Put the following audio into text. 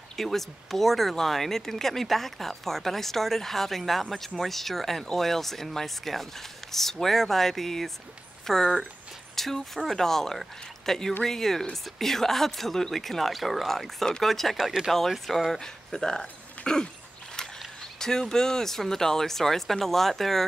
It was borderline. It didn't get me back that far, but I started having that much moisture and oils in my skin. Swear by these for 2 for $1 that you reuse. You absolutely cannot go wrong. So go check out your dollar store for that. Two boos from the dollar store. I spend a lot there.